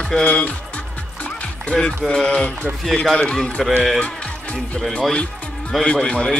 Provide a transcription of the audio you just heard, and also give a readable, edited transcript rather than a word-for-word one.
Că cred că fiecare dintre noi, văimăreni,